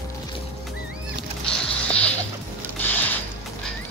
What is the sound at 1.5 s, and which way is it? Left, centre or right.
Music, centre.